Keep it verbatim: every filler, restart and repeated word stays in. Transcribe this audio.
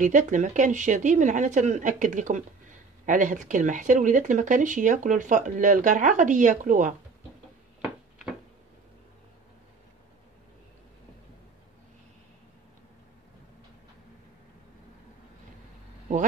الوليدات لما كانوش ديما أنا تنأكد لكم على هاد الكلمة، حتى الوليدات لما كانوش ياكلوا الف... القرعة غادي ياكلوها.